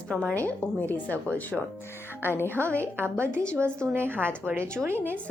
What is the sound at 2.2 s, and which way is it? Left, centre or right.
Speech, left.